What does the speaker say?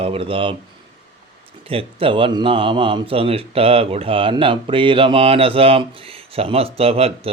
രക്തവർണാ മാംസനിഷ്ഠ ഗുഢാന്നപ്രീതമാനസാം സമസ്തഭക്ത.